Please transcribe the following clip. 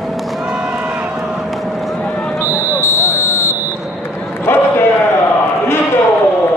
Touchdown, Eagles!